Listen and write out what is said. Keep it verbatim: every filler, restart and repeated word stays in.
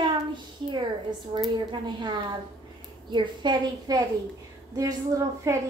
Down here is where you're gonna have your Fetti Fetti. There's little Fetti.